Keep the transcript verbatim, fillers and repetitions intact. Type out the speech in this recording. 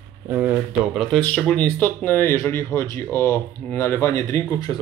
E, dobra, to jest szczególnie istotne, jeżeli chodzi o nalewanie drinków przez